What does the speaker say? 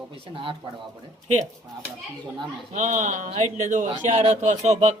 પછી છે ને 8 પાડવા પડે. છે. પણ આપણા ત્રીજો નાનો છે. હા, એટલે જો 4 અથવા 100 ભાગ.